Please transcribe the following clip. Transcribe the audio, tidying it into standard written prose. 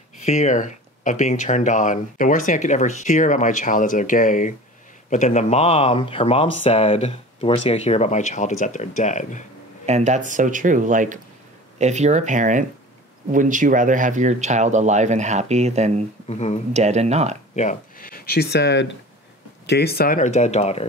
Fear of being turned on. The worst thing I could ever hear about my child is they're gay. But then her mom said, the worst thing I hear about my child is that they're dead. And that's so true. Like, if you're a parent, wouldn't you rather have your child alive and happy than dead and not? Yeah. She said, gay son or dead daughter?